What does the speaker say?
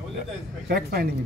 Fact finding.